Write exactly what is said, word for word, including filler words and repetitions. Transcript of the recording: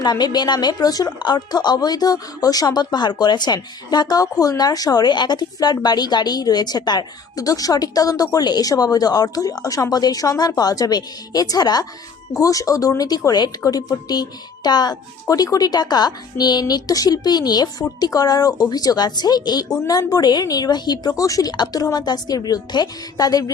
নামে বেনামে প্রচুর অর্থ অবৈধ ও সম্পদ পাহাড় করেছেন। ঢাকা ও খুলনার শহরে একাধিক ফ্ল্যাট, বাড়ি, গাড়ি রয়েছে তার। দুদক সঠিক তদন্ত করলে এসব অবৈধ অর্থ সম্পদের সন্ধান পাওয়া যাবে। এছাড়া ঘুষ ও দুর্নীতি করে কোটি কোটি কোটি কোটি টাকা নিয়ে নৃত্যশিল্পী নিয়ে ফুর্তি করারও অভিযোগ আছে এই উন্নয়ন বোর্ডের নির্বাহী প্রকৌশলী আব্দুর রহমান তাসকির বিরুদ্ধে। তাদের।